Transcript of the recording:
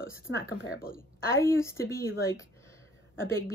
It's not comparable. I used to be like a big